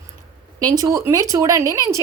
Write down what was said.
మీరు చూడండి, నేను.